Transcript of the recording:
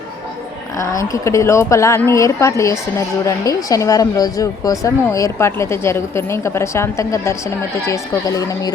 ఇంక ఇక్కడ లోపల అన్ని ఏర్పాట్లు చేస్తున్నారు చూడండి. శనివారం రోజు కోసం ఏర్పాట్లు అయితే జరుగుతున్నాయి. ఇంకా ప్రశాంతంగా దర్శనం అయితే చేసుకోగలిగిన.